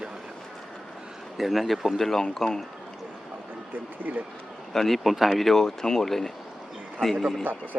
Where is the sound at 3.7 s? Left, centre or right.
Right.